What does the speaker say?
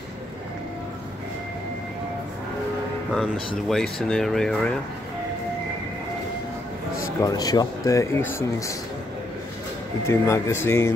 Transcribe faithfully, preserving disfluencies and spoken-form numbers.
And this is the waiting area here. It's got a shop there, Eason's. They do magazines.